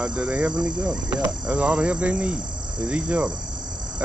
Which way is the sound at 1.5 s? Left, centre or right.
Right.